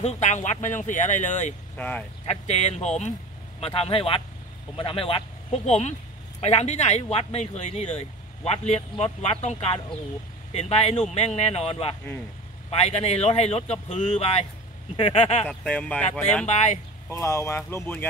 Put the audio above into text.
ทุกตังวัดไม่ต้องเสียอะไรเลย ใช่ ชัดเจนผมมาทำให้วัด ผมมาทำให้วัด พวกผมไปทำที่ไหนวัดไม่เคยนี่เลย วัดเรียกวัดต้องการโอ้โหเห็นไปไอ้หนุ่มแม่งแน่นอนว่ะ ไปกันในรถให้รถก็พือไป จัดเต็มไป จัดเต็มไป พวกเรามาร่วมบุญกัน